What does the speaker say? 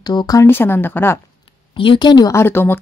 管理者なんだから、言う権利はあると思っ